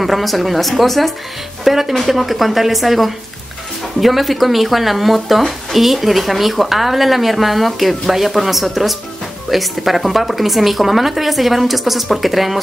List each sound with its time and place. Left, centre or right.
0.0 s a woman's voice: centre
1.6 s a woman's voice: centre